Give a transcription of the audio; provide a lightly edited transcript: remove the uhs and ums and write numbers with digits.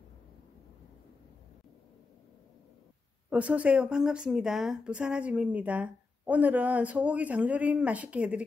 어서오세요. 반갑습니다. 부산아줌입니다. 오늘은 소고기 장조림 맛있게 해드릴.